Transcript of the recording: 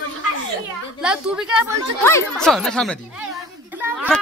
না, তুমি কেন বলছো? সামনে সামনে দিয়ে।